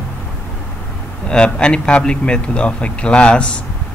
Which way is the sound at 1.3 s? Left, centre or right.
Centre.